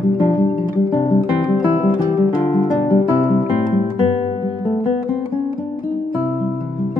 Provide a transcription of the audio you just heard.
(no speech)